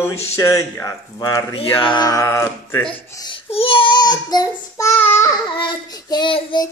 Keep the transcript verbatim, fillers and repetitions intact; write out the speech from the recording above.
Się jak wariaty. Jeden spadł, jeden.